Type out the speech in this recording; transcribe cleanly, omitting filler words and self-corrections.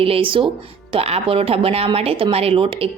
લઈશું. તો આ પરોઠા બનાવવા માટે તમારે લોટ એક